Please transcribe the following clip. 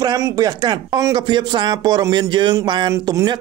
5វះកាត់។ អង្គភាពសារព័ត៌មានយើងបានទំនាក់